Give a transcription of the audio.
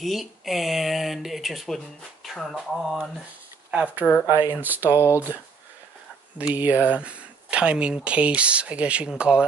Heat, and it just wouldn't turn on after I installed the timing case, I guess you can call it.